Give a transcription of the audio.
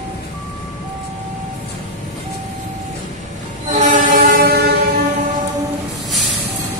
(no speech)